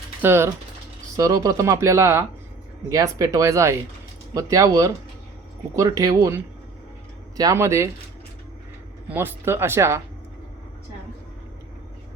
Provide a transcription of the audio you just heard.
तर सर्वप्रथम आपल्याला गॅस पेटवायचा आहे व त्यावर कुकर ठेवून त्यामध्ये मस्त अशा.